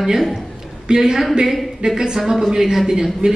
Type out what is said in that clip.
Pilihan B, dekat sama pemilik hatinya.